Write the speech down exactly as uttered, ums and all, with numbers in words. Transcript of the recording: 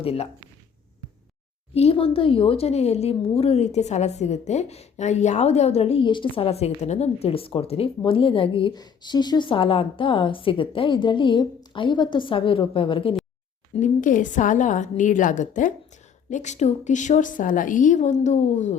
ಈ ಒಂದು ಯೋಜನೆಯಲ್ಲಿ ಮೂರು ರೀತಿಯ ಸಾಲ ಸಿಗುತ್ತೆ. ಯಾವುದ್ಯಾವುದ್ರಲ್ಲಿ ಎಷ್ಟು ಸಾಲ ಸಿಗುತ್ತೆ ಅನ್ನೋದು ನಾನು ತಿಳಿಸ್ಕೊಡ್ತೀನಿ. ಮೊದಲನೇದಾಗಿ ಶಿಶು ಸಾಲ ಅಂತ ಸಿಗುತ್ತೆ. ಇದರಲ್ಲಿ ಐವತ್ತು ಸಾವಿರ ರೂಪಾಯಿವರೆಗೆ ನಿಮಗೆ ಸಾಲ ನೀಡಲಾಗುತ್ತೆ. ನೆಕ್ಸ್ಟು ಕಿಶೋರ್ ಸಾಲ. ಈ ಒಂದು.